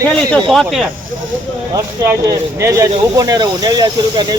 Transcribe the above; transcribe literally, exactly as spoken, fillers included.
થેલી છે સોતેર. નેવ્યાસી, ઉભો ને રહેવું. નેવ્યાસી રૂપિયા.